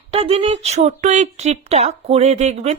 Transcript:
একটা দিনের ছোট্ট এই ট্রিপটা করে দেখবেন।